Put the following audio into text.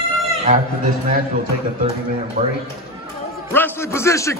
After this match, we'll take a 30-minute break. Wrestling position.